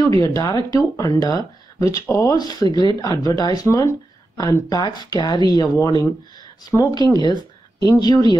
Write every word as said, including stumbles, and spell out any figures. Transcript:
A directive under which all cigarette advertisement and packs carry a warning: smoking is injurious.